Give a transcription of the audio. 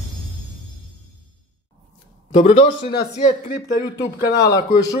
Dobrodošli na Svijet Kripta YouTube kanala. Ako još